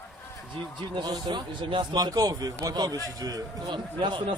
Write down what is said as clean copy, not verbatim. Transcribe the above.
Dziwne, że miasto W Makowie się dzieje. Miasto.